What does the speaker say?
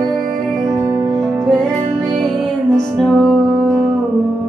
With me in the snow.